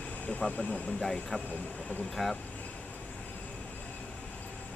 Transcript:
ด้วยความเป็นห่วงเป็นใยครับผมขอบคุณครับ